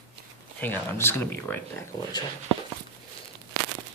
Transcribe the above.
Hang on, I'm just gonna be right back. I want to check.